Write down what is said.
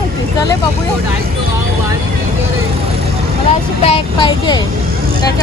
चले बघूया. मला अशी बॅग पाहिजे. त्याच्या.